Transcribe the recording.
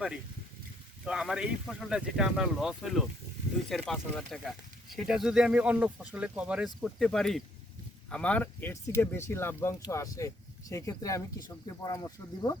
পারি, তো আমার এই ফসলটা যেটা আমরা লস হলো 2-4-5 হাজার টাকা, সেটা যদি আমি অন্য ফসলে কভারেজ করতে পারি, আমার এর থেকে বেশি লাভ্যাংশ আসে, সেক্ষেত্রে আমি কৃষককে পরামর্শ দিব।